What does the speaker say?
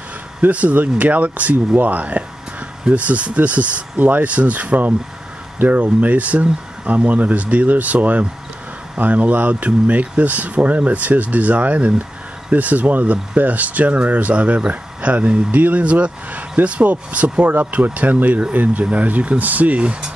This is the Galaxy Y. This is licensed from Daryl Mason. I'm one of his dealers, so I'm allowed to make this for him. It's his design, and this is one of the best generators I've ever had any dealings with. This will support up to a 10-liter engine. As you can see,